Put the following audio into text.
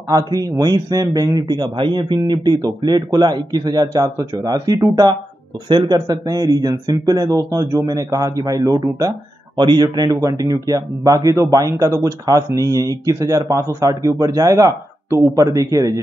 आखिरी वही same bank Nifty का भाई है फिन निफ्टी, तो फ्लैट खुला 21,484 टूटा तो सेल कर सकते हैं। रीजन सिंपल है दोस्तों, जो मैंने कहा कि भाई लो टूटा और ये जो ट्रेंड को कंटिन्यू किया, बाकी तो बाइंग का तो कुछ खास नहीं है। 21,560 के ऊपर जाएगा तो ऊपर देखिए।